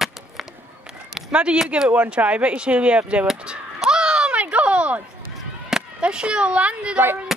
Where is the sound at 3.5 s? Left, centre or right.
Centre.